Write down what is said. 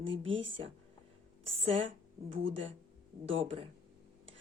Не бійся, все буде добре.